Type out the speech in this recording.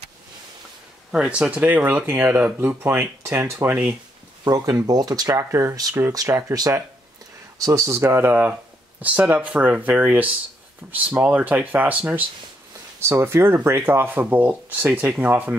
Alright, so today we're looking at a Blue Point 1020 broken bolt extractor, screw extractor set. So this has got a setup for various smaller type fasteners. So if you were to break off a bolt, say taking off a